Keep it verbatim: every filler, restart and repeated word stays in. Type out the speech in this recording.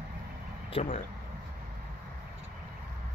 Come here.